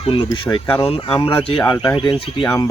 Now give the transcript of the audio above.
গুরুত্বপূর্ণ বিষয়, কারণ আমরা যে ultra high density আম।